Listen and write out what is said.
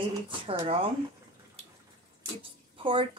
Baby turtle. We poured